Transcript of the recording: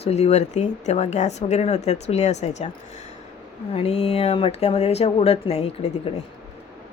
चुलीवरती. तेव्हा गॅस वगैरे नव्हत्या, चुली असायच्या आणि मटक्यामध्ये कशा उडत नाही इकडे तिकडे.